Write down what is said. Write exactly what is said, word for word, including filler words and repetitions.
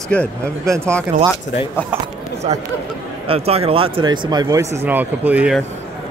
Good. I've been talking a lot today. Sorry. I'm talking a lot today, so my voice isn't all completely here.